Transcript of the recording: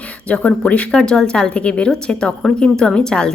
যখন পরিষ্কার জল চাল থেকে বেরোচ্ছে তখন কিন্তু আমি চাল।